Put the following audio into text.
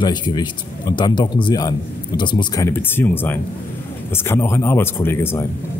Gleichgewicht. Und dann docken sie an. Und das muss keine Beziehung sein. Das kann auch ein Arbeitskollege sein.